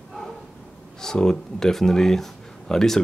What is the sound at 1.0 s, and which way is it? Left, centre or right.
Speech, centre.